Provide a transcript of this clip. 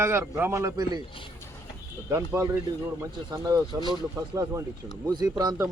నగర్ బ్రాహ్మణులపల్లి ధన్పాల్ రెడ్డి చూడు, మంచి సన్నోడ్లు first class వండి ఇచ్చిండు. మూసీ ప్రాంతం.